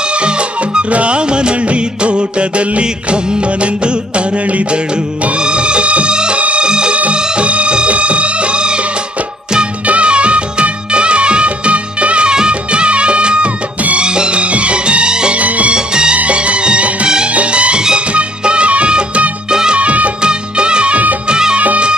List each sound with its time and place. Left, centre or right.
0.1 s music: right
5.4 s music: right
9.8 s music of bollywood: right
13.9 s music: right
15.3 s music: right
15.7 s music: right
16.2 s music: right
19.5 s music: centre
19.8 s music of bollywood: right
20.2 s music: right
21.3 s music of bollywood: centre
21.5 s music of bollywood: right